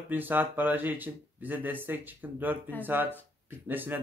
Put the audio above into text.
4000 saat barajı için bize destek çıkın. 4000 saat bitmesine.